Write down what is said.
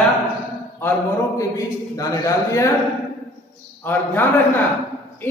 और मोहरों के बीच दाने डाल दिया। और ध्यान रखना,